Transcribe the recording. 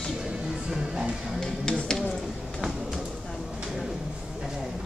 是板桥的一个幼稚园，大概。